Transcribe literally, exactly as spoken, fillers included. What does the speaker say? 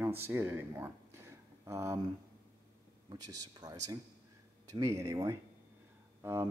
Don't see it anymore, um, which is surprising to me anyway. Um,